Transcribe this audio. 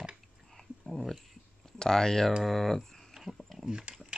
With tire.